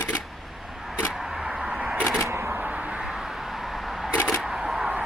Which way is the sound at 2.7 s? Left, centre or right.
Right.